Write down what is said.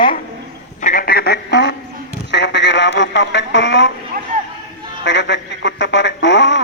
সেখান থেকে ভিক্ষু, সেখান থেকে রামু কামব্যাক করলো। দেখা যাক কি করতে পারে।